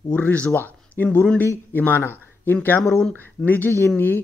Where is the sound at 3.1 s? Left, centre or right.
Left.